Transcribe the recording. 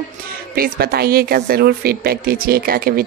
Please बताइएगा, ज़रूर feedback दीजिएगा कि।